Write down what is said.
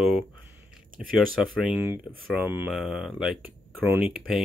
So if you are suffering from like chronic pain.